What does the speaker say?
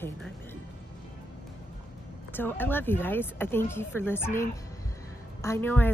Pain I'm in. So I love you guys. I thank you for listening. I know I